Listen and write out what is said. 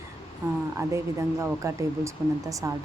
అదేవిధంగా 1 table spoon అంత salt.